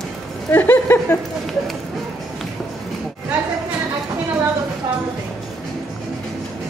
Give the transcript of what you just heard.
Guys, I can't allow the photography.